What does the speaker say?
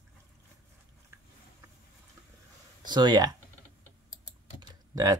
So yeah,